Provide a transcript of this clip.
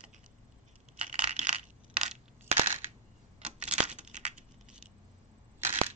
(no speech)